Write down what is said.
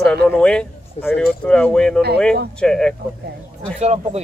Non UE, agricoltura UE non UE, cioè ecco. Funziona un po'